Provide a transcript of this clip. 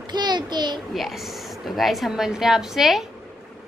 खेल के। यस, तो गाइस हम मिलते हैं आपसे।